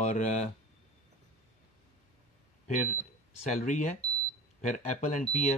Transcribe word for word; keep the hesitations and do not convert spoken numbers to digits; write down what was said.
और फिर सैलरी है, फिर Apple and pear.